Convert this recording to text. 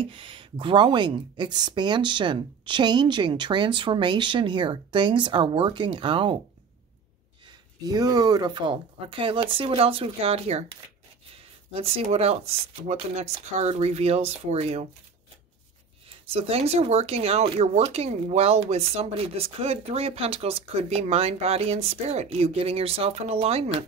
Growing, expansion, changing, transformation here. Things are working out. Beautiful. Okay, let's see what else we've got here. Let's see what else, what the next card reveals for you. So things are working out. You're working well with somebody. This could, Three of Pentacles could be mind, body, and spirit. You getting yourself in alignment.